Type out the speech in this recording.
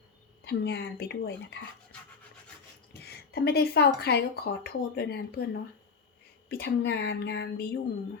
ทำงานไปด้วยนะคะ ถ้าไม่ได้เฝ้าใครก็ขอโทษด้วยนะเพื่อนเนาะ ไปทำงานงานไปยุ่ง